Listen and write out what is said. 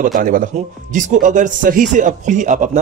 बताने वाला हूं, जिसको अगर सही से आप अपना।